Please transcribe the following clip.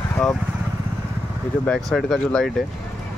अब ये जो बैक साइड का जो लाइट है।